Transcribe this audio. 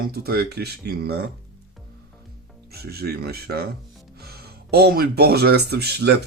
Mam tutaj jakieś inne. Przyjrzyjmy się. O mój Boże, jestem ślepy.